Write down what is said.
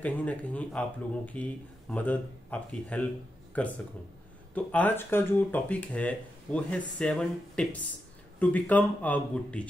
कहीं ना कहीं आप लोगों की मदद, आपकी हेल्प कर सकूं। तो आज का जो टॉपिक है वो है 7 tips to become a good teacher.